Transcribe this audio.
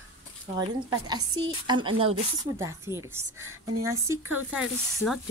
Gardens, but I see, no, this is Mudathiris, and then I see Cothyrus is not